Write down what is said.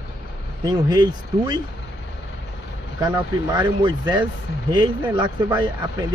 Tem o Reis Tui. O canal primário Moisés Reis, né? Lá que você vai aprender.